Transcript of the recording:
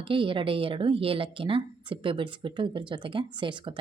ಹಾಗೆ ಎರಡೇ ಎರಡು ಏಲಕ್ಕಿನ ಸಿಪ್ಪೆ ಬಿಡಿಸ್ಬಿಟ್ಟು ಇದ್ರ ಜೊತೆಗೆ ಸೇರಿಸ್ಕೊತಾ.